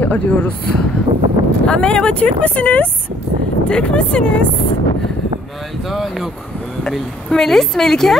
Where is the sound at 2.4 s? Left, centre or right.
Left.